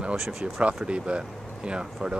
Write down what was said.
Oceanview property, but you know, for the